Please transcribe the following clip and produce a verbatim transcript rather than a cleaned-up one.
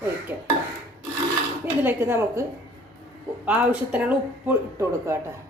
ഒഴിക്കാം. ഇതിലേക്ക് നമുക്ക് ആവശ്യത്തിനുള്ള ഉപ്പ് ഇട്ട് കൊടുക്കുക കേട്ടോ.